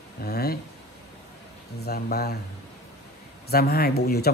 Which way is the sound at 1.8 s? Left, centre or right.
Left.